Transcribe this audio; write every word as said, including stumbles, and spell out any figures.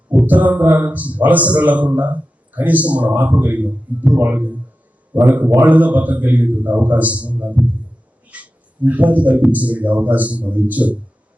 ఉత్తరాంధ్ర నుంచి వలస వెళ్లకుండా కనీసం మనం ఆపగలిగాం. ఇప్పుడు వాళ్ళకి వాళ్ళకి వాళ్ళుగా బతకగలిగేటువంటి అవకాశం, లేకపోతే ఉపాధి కల్పించగలిగే అవకాశం మనం ఇచ్చాం.